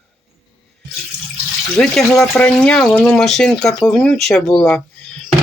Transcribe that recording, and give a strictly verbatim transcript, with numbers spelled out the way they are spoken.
Витягла прання, воно машинка повнюча була.